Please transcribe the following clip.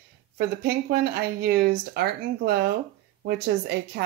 For the pink one, I used Art and Glow, which is a